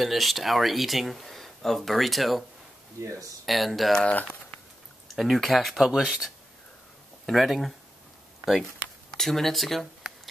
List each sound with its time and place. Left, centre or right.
0.0 s speech: centre
3.0 s speech: right
3.4 s speech: centre
4.1 s speech: left
5.0 s speech: centre
9.1 s speech: centre